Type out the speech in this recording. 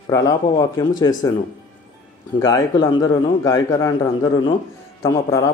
ప్రలాపవాక్యము చేసెను. గాయకులందరూ గాయకురాండ్రందరూ తమ